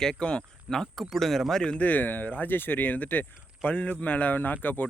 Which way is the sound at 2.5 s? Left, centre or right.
Left.